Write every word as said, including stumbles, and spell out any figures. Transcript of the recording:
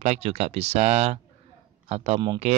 Juga bisa, atau mungkin.